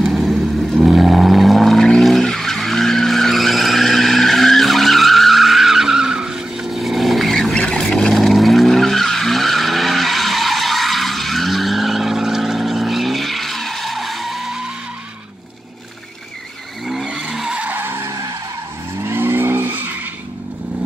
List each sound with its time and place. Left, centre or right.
0.0 s vehicle: centre
16.8 s vehicle: centre
17.3 s skidding: centre
17.7 s skidding: right
19.0 s vehicle: right